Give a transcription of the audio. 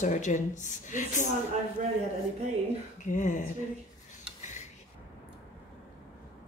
Surgeons. This one, I've rarely had any pain. Good. It's really.